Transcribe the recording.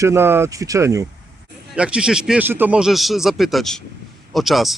Się na ćwiczeniu. Jak ci się śpieszy, to możesz zapytać o czas.